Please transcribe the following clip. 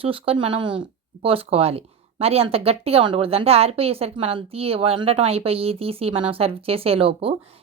చూసుకొని మనం పోసుకోవాలి. మరి అంత గట్టిగా ఉండకూడదు. అంటే ఆరిపోయేసరికి మనం వండటం అయిపోయి తీసి మనం సర్వ్ చేసేలోపు.